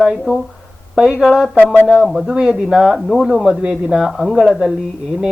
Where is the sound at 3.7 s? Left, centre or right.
Centre.